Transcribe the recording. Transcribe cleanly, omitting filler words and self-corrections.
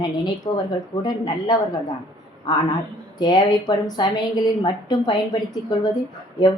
நினைப்பவர்கள் கூட நல்லவர்கள்தான். ஆனால் தேவைப்படும் சமயங்களில் மட்டும் பயன்படுத்திக் கொள்வது.